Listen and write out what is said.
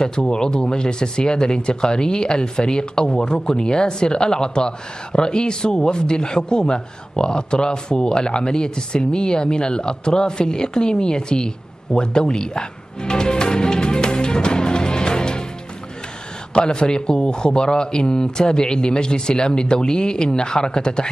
عضو مجلس السيادة الانتقالي الفريق أول ركن ياسر العطا رئيس وفد الحكومة وأطراف العملية السلمية من الأطراف الإقليمية والدولية. قال فريق خبراء تابع لمجلس الأمن الدولي إن حركة تحرير.